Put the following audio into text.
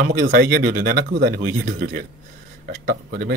നമുക്കിത് സഹിക്കേണ്ടി വരും, നിനക്കും ഇത് അനുഭവിക്കേണ്ടി വരില്ലേ? കഷ്ടം. രമേശ്.